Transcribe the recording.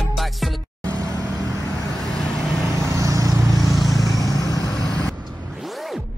Box full of.